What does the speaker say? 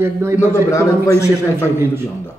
Jakby najbardziej No dobra, ale 2,6 najfajniej wygląda.